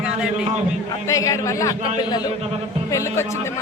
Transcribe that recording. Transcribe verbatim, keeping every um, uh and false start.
అత్తయ్య గారి వల్ల అక్క పిల్లలు పెళ్ళికొచ్చింది.